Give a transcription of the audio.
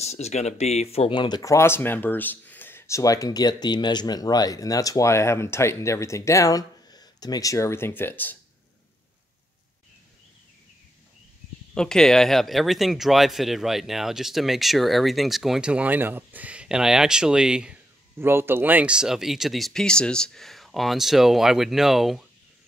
Is going to be for one of the cross members so I can get the measurement right. And that's why I haven't tightened everything down to make sure everything fits. Okay, I have everything dry fitted right now just to make sure everything's going to line up. And I actually wrote the lengths of each of these pieces on so I would know.